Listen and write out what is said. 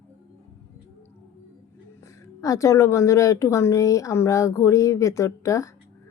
আর চলো বন্ধুরা, একটুখানি আমরা ঘুরি ভেতরটা।